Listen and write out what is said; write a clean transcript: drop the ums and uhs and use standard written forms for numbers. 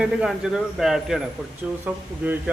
കാണിച്ചത് ബാറ്ററിയാണ്. കുറച്ച് ദിവസം ഉപയോഗിക്കാൻ.